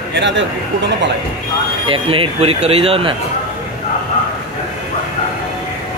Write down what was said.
એના તે ફોટો ન પડાય. 1 મિનિટ પૂરી કરી દો ને.